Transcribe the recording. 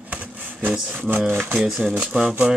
My PSN is Clownfire.